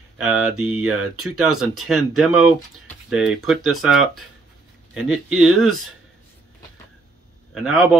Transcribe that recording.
The 2010 demo, they put this out, and it is an album.